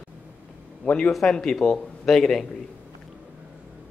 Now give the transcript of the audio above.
When you offend people, they get angry.